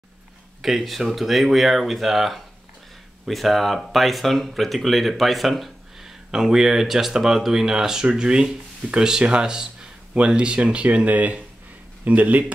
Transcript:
Okay, so today we are with a python, reticulated python, and we are just about doing a surgery because she has one lesion here in the lip.